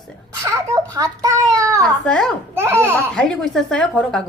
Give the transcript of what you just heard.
타조 봤어요. 봤어요? 네. 막 달리고 있었어요? 걸어가고.